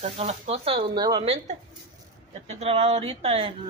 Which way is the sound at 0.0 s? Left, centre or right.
Right.